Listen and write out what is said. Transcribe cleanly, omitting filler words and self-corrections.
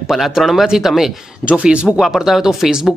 આ ત્રણમાંથી તમે જો ફેસબુક વાપરતા હોય તો ફેસબુક.